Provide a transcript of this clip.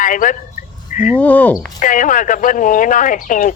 ายเบิด โอ้ ไก่ฮอดก็บ่หนีเนาะ ให้ตี